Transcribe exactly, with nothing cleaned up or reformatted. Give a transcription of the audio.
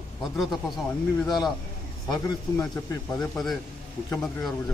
భద్రత కోసం అన్ని విధాలా సహకరిస్తుందని చెప్పి పదే పదే ముఖ్యమంత్రి గారు కూడా.